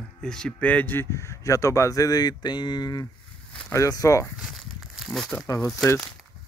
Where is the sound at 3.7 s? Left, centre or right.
Left.